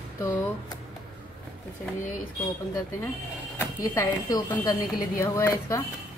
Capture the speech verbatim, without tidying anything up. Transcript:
तो, तो चलिए इसको ओपन करते हैं। ये साइड से ओपन करने के लिए दिया हुआ है इसका।